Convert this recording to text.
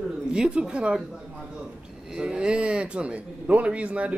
YouTube kind of, yeah, to me. The only reason I do